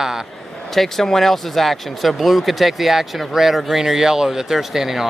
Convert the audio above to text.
Take someone else's action. So blue could take the action of red or green or yellow that they're standing on.